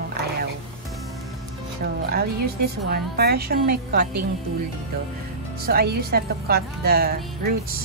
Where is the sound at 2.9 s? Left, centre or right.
Right.